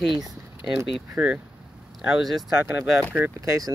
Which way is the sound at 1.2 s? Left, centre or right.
Centre.